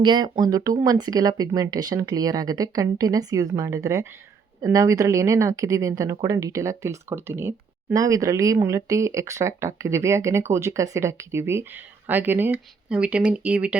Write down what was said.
ನಿಮಗೆ ಒಂದು 2 ಮಂತ್ಸ್ಗೆಲ್ಲ pigmentation clear ಆಗುತ್ತೆ ಕಂಟಿನ್ಯೂಸ್ ಯೂಸ್ ಮಾಡಿದ್ರೆ. ನಾವು ಇದರಲ್ಲಿ ಏನೇನು ಹಾಕಿದ್ದೀವಿ ಅಂತಲೂ ಕೂಡ ಡೀಟೇಲಾಗಿ ತಿಳಿಸ್ಕೊಡ್ತೀನಿ. ನಾವು ಇದರಲ್ಲಿ ಮುಲತ್ತಿ ಎಕ್ಸ್ಟ್ರಾಕ್ಟ್ ಹಾಕಿದ್ದೀವಿ, ಹಾಗೆಯೇ ಕೋಜಿಕ್ ಆಸಿಡ್ ಹಾಕಿದ್ದೀವಿ, ಹಾಗೆಯೇ vitamin E, vitamin.